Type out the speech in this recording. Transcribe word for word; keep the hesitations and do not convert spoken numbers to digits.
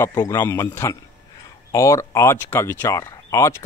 Programme मंथन और आज का विचार। आज का।